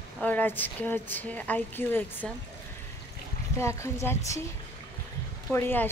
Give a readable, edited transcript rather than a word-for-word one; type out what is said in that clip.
ওর আজকে হচ্ছে IQ exam, তো এখন যাচ্ছি পড়িয়ে।